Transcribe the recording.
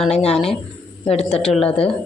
ഞാൻ എടുത്തിട്ടുള്ളത്.